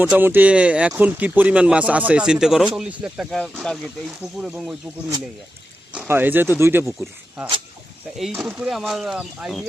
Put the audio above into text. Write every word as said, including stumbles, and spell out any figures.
মোটামুটি এখন কি পরিমাণ মাছ আছে চিন্তা করো? চল্লিশ লাখ টাকা টার্গেট এই পুকুর এবং ওই পুকুর মিলে। হ্যাঁ, এই যেহেতু দুইটা পুকুর। হ্যাঁ, তা এই পুকুরে আমার আইডিয়া।